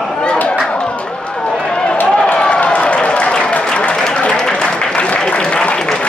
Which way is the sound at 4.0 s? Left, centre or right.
Centre.